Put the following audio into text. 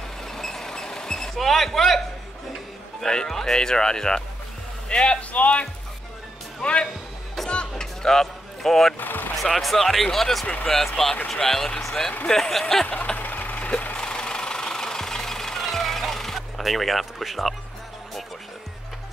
Slow, work! Yeah, he's alright, he's alright. Yep, slow. Work. Stop. Stop. Forward. So exciting. I just reverse park a trailer just then. I think we're gonna have to push it up. We'll push it.